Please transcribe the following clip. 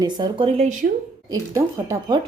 સર્વ કરી લઈશું એકદમ ફટાફટ.